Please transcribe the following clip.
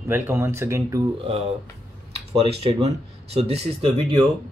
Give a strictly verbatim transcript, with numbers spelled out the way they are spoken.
Welcome once again to uh, Forex Trade One. So this is the video.